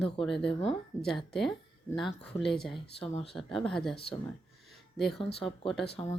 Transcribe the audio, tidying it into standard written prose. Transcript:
করে দেব যাতে না খুলে যায় সমোসাটা ভাজার সময়। দেখুন সব কটা সমোসা।